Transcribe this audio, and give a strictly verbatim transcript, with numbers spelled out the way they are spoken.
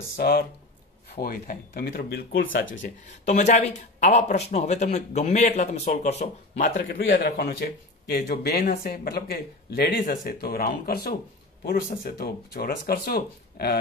Sir ફોઈ થાય. તો મિત્રો, બિલકુલ સાચું છે. તો મજા આવી. આવા પ્રશ્નો હવે તમને ગમે એટલા તમે સોલ્વ કરશો. માત્ર કેટલું યાદ રાખવાનું છે કે જો બેન હશે, મતલબ કે લેડીઝ હશે તો રાઉન્ડ કરશું, પુરુષ હશે તો ચોરસ કરશું.